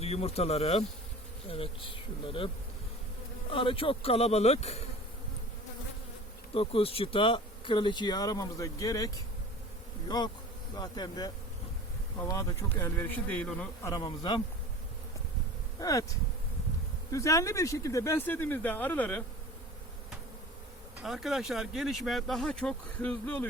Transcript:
Yumurtaları. Evet, şunları. Arı çok kalabalık. 9 çıta, kraliçeyi aramamıza gerek yok. Zaten de hava da çok elverişli değil onu aramamıza. Evet. Düzenli bir şekilde beslediğimizde arıları arkadaşlar gelişme daha çok hızlı oluyor.